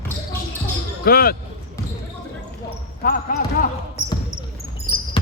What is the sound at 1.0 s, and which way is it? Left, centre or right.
Speech, left.